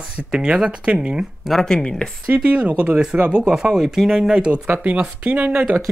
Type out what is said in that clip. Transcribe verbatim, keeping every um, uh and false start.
って宮崎県民？奈良県民です。シーピーユーのことですが、僕はファーウェイピーナインライトを使っています。ピーナインライトは